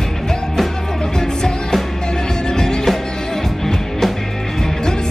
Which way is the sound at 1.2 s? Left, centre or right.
Centre.